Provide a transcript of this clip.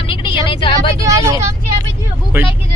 નીકળી ગયા, નહીં તો આ બધું ચમચી આપી દો, ભૂખ લાગી.